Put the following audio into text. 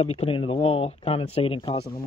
Be coming into the wall, condensating, causing the